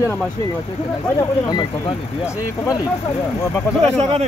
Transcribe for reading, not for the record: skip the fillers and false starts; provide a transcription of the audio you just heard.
Na machine wacheke kama iko valid. Yeah. Si iko valid. Makosa gani?